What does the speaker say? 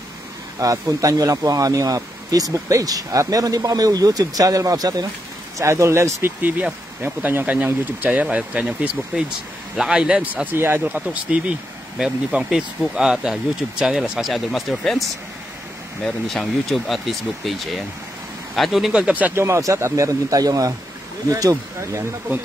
At puntahan nyo lang po ang aming Facebook page. At meron din po kami YouTube channel mga kabsat, no? Si Idol Lems Speak TV. Ayan, puntahan nyo ang kanyang YouTube channel at kanyang Facebook page, Lakay Lems, at si Idol Katux TV. Meron din po ang Facebook at YouTube channel. At saka si Idol Master Friends, meron din siyang YouTube at Facebook page. Ayan. At yung lingkod kabsat nyo mga kabsat, at meron din tayong YouTube. Ayan.